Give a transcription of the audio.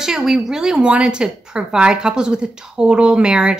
Two, we really wanted to provide couples with a total marriage